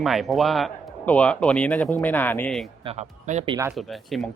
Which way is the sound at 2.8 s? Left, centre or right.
Centre.